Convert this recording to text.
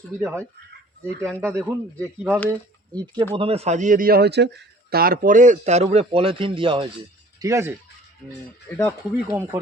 সুবিধে হয়। এই ট্যাঙ্কটা দেখুন যে কিভাবে ইটকে প্রথমে সাজিয়ে দেওয়া হয়েছে, তারপরে তার উপরে পলিথিন দেওয়া হয়েছে, ঠিক আছে। এটা খুবই কম খরচ।